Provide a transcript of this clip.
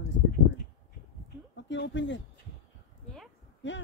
Is different. Okay, open it. Yeah? Yeah.